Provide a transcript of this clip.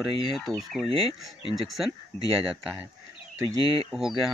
रही है तो उसको ये इंजेक्शन दिया जाता है। तो ये हो गया।